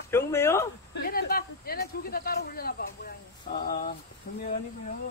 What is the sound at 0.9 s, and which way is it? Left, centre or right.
A man's voice, left.